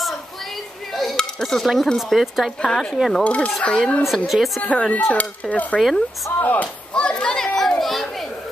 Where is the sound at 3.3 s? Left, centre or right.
Centre.